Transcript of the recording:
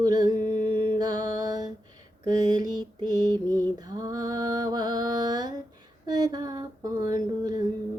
करीते मी धावा अगा पांडुरंगा.